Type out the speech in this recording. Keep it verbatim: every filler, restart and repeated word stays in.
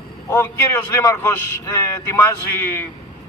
Ο κύριος Δήμαρχος ε, ετοιμάζει.